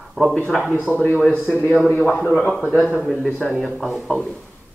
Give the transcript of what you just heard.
رب اشرح لي صدري ويسر لي أمري واحلل عقدة من لساني يفقه قولي.